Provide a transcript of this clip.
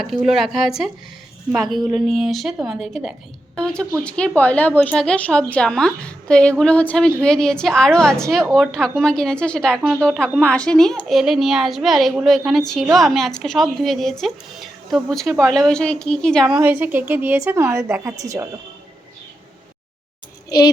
বাকিগুলো রাখা আছে, বাকিগুলো নিয়ে এসে তোমাদেরকে দেখাই। হচ্ছে পুচকির পয়লা বৈশাখের সব জামা, তো এগুলো হচ্ছে আমি ধুয়ে দিয়েছি। আরও আছে, ওর ঠাকুমা কিনেছে, সেটা এখনও তো ওর ঠাকুমা আসেনি, এলে নিয়ে আসবে। আর এগুলো এখানে ছিল, আমি আজকে সব ধুয়ে দিয়েছি। তো পুচকির পয়লা বৈশাখে কী কী জামা হয়েছে, কে কে দিয়েছে তোমাদের দেখাচ্ছি, চলো। এই।